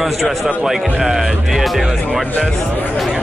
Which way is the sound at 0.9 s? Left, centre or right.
Centre.